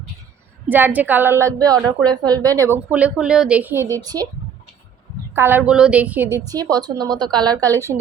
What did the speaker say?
যার যে কালার লাগবে অর্ডার করে ফেলবেন এবং খুলে খুলেও দেখিয়ে দিচ্ছি, কালারগুলো দেখিয়ে দিচ্ছি, পছন্দ মতো কালার কালেকশন।